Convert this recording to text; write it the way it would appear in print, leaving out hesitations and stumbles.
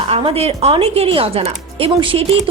আমাদের অনেকেরই অজানা এবং সেটি।